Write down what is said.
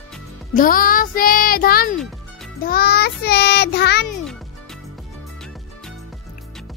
ध से धन। ध से धन।